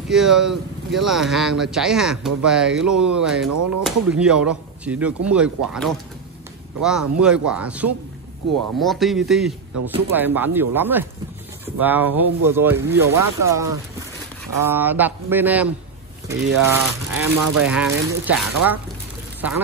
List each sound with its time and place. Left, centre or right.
0.1 s speech: centre
3.4 s speech: right
3.8 s speech: centre